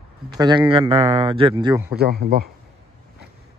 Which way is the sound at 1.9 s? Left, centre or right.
Right.